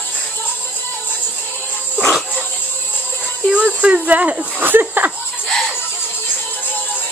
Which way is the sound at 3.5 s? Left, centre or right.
Centre.